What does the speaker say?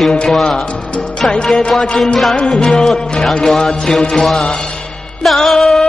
歌，大家赶紧来哟，听我唱歌。